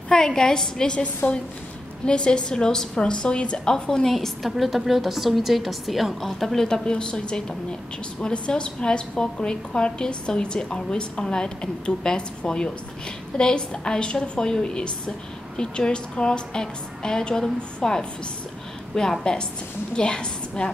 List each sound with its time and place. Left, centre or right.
0.1 s a woman's voice: centre